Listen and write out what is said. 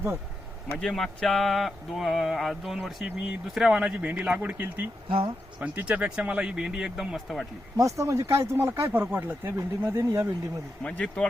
म्हणजे मागच्या 2 वर्षी मी दुसऱ्या वाहनाची भेंडी लागवड केली ती, पण तिच्यापेक्षा मला ही भेंडी एकदम मस्त वाटली. मस्त म्हणजे काय, तुम्हाला काय फरक वाटला त्या भेंडीमध्ये आणि या भेंडीमध्ये? म्हणजे.